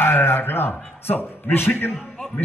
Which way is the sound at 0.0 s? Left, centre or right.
Left.